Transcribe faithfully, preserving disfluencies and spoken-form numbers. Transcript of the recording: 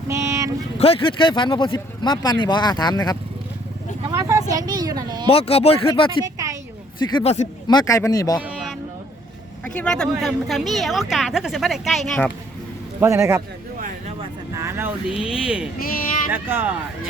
แมน เคยคิดเคยฝันว่าเพิ่นสิมาปานนี้บ่อาถามนะครับ แต่ว่าเธอเสียงดีอยู่น่ะแหละ บ่ก็บ่คิดว่าสิ ไม่ได้ไกลอยู่ สิคิดว่าสิมาไกลปานนี้บ่ แมนก็คิดว่าแต่แต่แต่มีโอกาสเธอก็จะไม่ได้ใกล้ไง ครับ ว่าจังไดครับ ด้วยแล้ววาสนาเราดี แมน แล้วก็